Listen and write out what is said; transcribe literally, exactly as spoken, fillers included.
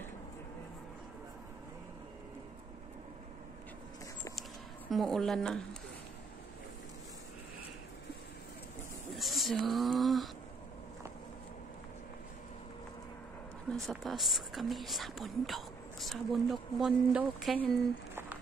Umuulan na. So, nasa taas kami sa bundok. Sa bundok-bundoken.